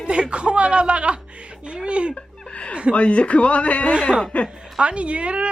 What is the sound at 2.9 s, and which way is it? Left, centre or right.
A man's voice, left.